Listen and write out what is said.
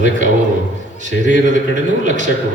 ಅದಕ್ಕೆ ಅವರು ಶರೀರದ ಕಡೆನೂ ಲಕ್ಷ್ಯ ಕೊಡಬೇಕು.